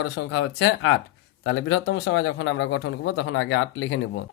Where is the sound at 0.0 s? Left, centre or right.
Left.